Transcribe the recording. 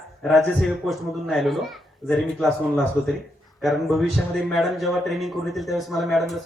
राज्यसेवे पोस्टमधून नाही आलेलो, जरी मी क्लास 1ला असलो तरी, कारण भविष्यामध्ये मॅडम जेव्हा ट्रेनिंग करून येतील त्यावेळेस मला मॅडमला.